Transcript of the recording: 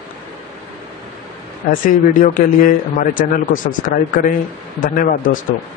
ऐसी वीडियो के लिए हमारे चैनल को सब्सक्राइब करें। धन्यवाद दोस्तों।